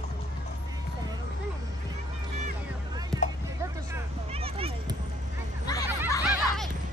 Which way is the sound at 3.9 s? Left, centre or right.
Centre.